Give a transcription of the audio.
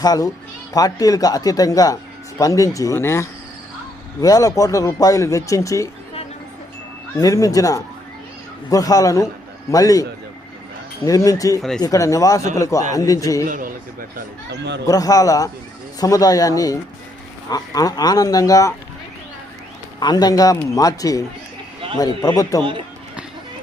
పార్టీలకు అతీతంగా స్పందించి వేల కోట్ల రూపాయలు వెచ్చించి నిర్మించిన గృహాలను మళ్ళీ నిర్మించి ఇక్కడ నివాసితులకు అందించి గృహాల సముదాయాన్ని ఆనందంగా అందంగా మార్చి మరి ప్రభుత్వం.